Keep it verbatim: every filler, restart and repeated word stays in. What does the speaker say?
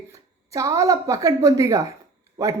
చాలా పకడ్బందీగా వాటిని.